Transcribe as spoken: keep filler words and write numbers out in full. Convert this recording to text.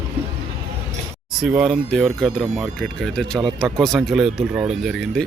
శివారం దేవరకద్ర మార్కెట్కి అయితే చాలా తక్కువ సంఖ్యలో ఎద్దులు రావడం జరిగింది.